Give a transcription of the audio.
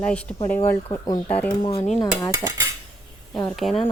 ఇష్టపడే వాళ్ళు ఉంటారేమో అని నా ఆశ. ఎవరికైనా.